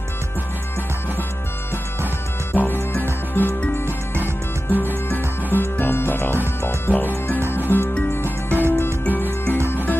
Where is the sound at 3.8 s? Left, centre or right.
Right.